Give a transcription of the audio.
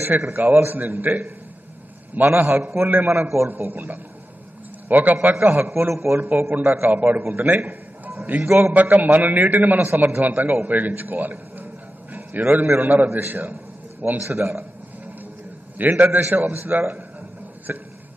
ఇక్కడ కావాల్సింది ఏంటంటే మన హక్కుల్ని మనం కోల్పోకుండా, ఒక పక్క హక్కులు కోల్పోకుండా కాపాడుకుంటూనే ఇంకొక పక్క మన నీటిని మనం సమర్థవంతంగా ఉపయోగించుకోవాలి. ఈరోజు మీరున్నారు అధ్యక్ష, వంశధార ఏంటి అధ్యక్ష వంశధార?